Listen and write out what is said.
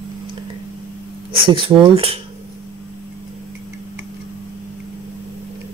6 volt.